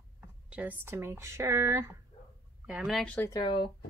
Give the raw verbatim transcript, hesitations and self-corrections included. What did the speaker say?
just to make sure. Yeah, I'm gonna actually throw